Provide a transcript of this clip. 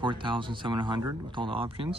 4,700 with all the options.